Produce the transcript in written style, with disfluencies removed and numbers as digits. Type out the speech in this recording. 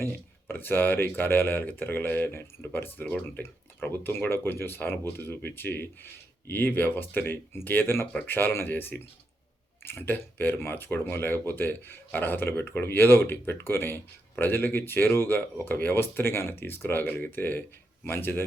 ప్రతిసారి కార్యాలయాలకు తిరగలేనటువంటి పరిస్థితులు కూడా ఉంటాయి. ప్రభుత్వం కూడా కొంచెం సానుభూతి చూపించి ఈ వ్యవస్థని ఇంకేదైనా ప్రక్షాళన చేసి, అంటే పేరు మార్చుకోవడమో లేకపోతే అర్హతలు పెట్టుకోవడం ఏదో ఒకటి పెట్టుకొని ప్రజలకి చేరువగా ఒక వ్యవస్థని కానీ తీసుకురాగలిగితే మంచిదని.